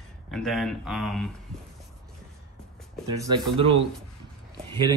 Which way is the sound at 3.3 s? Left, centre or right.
Centre.